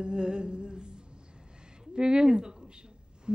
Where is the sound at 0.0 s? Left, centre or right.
Right.